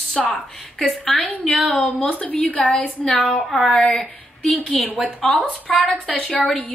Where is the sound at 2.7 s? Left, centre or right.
Centre.